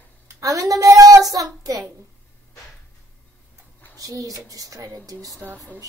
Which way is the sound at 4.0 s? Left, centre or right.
Right.